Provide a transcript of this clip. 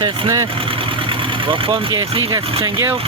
Wczesny, bo w pompie jest liche sprzęgiełko.